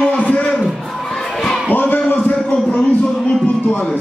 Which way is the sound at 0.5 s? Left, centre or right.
Centre.